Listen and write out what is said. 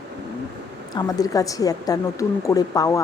আমাদের কাছে একটা নতুন করে পাওয়া।